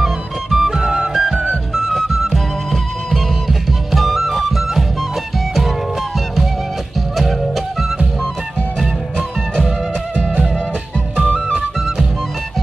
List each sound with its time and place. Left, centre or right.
0.0 s music: centre
0.7 s music: centre
1.8 s music: centre
11.2 s music: centre